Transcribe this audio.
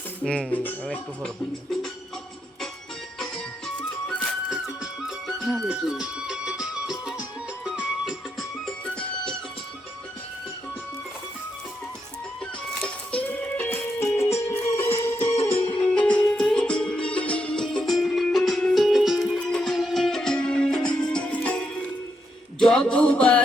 আমি একটু পরে ফোন। যতবার।